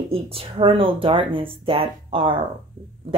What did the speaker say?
Eternal darkness that